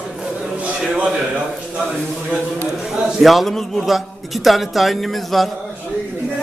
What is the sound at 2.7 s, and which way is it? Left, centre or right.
A man's voice, centre.